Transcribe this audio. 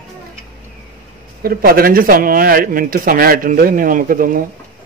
ഒരു 15 മിനിറ്റ് സമയമായിട്ടുണ്ട്. ഇനി നമുക്കിതൊന്ന്